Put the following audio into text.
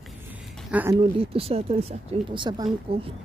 Ano dito sa transaction po sa bangko.